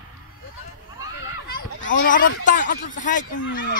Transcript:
អត់រត់តាអត់រត់ហែក។